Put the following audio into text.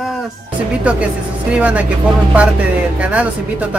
Los invito a que se suscriban, a que formen parte del canal. Los invito también.